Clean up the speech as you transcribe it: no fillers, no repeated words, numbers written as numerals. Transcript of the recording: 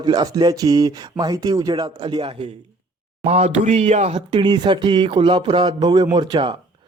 असल्याची माहिती उजेडात आली आहे. माधुरी या हत्तीणीसाठी कोल्हापुरात भव्य मोर्चा.